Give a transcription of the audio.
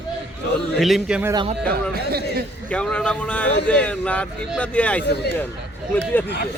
Film camera আমার। ক্যামেরাটা মনে হয় ওই যে না টিপটা দিয়ে আইছে, বুঝছেন, দিয়ে দিছে।